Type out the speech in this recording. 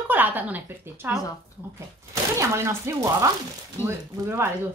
Cioccolata non è per te, ciao. Esatto. Ok. Torniamo alle nostre uova. Vuoi provare tu?